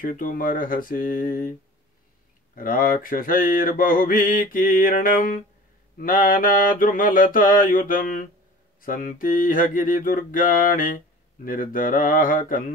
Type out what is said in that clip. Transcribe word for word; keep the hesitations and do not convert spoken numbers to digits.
रक्षितुमर्हसि। राक्षसैर्बहुभिः कीर्णं नानाद्रुमलतायुतं सन्तीह गिरिदुर्गाणि निर्दराः।